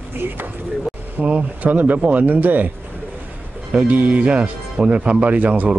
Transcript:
저는 몇 번 왔는데 여기가 오늘 반바리 장소로.